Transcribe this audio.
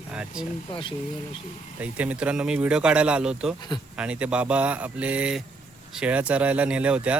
अच्छा. तर इथे मित्रांनो, मी व्हिडिओ काढायला आलो होतो आणि ते बाबा आपले शेळ्या चरायला नेल्या होत्या.